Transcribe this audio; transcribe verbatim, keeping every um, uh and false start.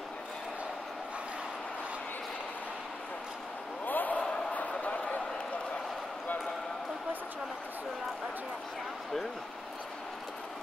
Poi questo ce lo metto sulla paginetta. Sì.